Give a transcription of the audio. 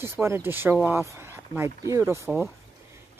Just wanted to show off my beautiful